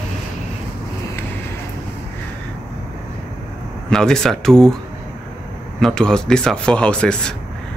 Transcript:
Now these are two, not two houses, these are four houses.